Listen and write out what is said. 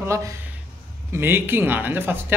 Making ആണ്. എന്റെ first.